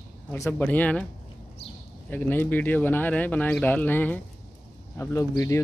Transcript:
और सब बढ़िया है ना? एक नई वीडियो बना रहे हैं, बना के डाल रहे हैं। आप लोग वीडियो।